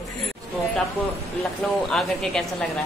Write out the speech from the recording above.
तो आपको लखनऊ आकर के कैसा लग रहा है?